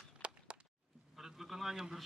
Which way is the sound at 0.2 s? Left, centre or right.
Right.